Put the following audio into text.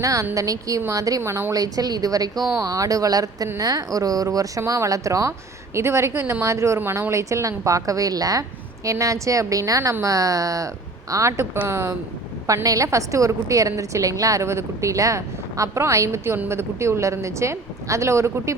அந்த அன்னைக்கு மாதிரி மன உளைச்சல் இது வரைக்கும் ஆடு வளர்த்துன ஒரு ஒரு வருஷமாக வளர்த்துறோம். இது வரைக்கும் இந்த மாதிரி ஒரு மன உளைச்சல் நாங்கள் பார்க்கவே இல்லை. என்னாச்சு அப்படின்னா, நம்ம ஆட்டு பண்ணையில் ஃபஸ்ட்டு ஒரு குட்டி இறந்துருச்சு இல்லைங்களா, 60 குட்டியில். அப்புறம் 59 குட்டி உள்ளே இருந்துச்சு. அதில் ஒரு குட்டி.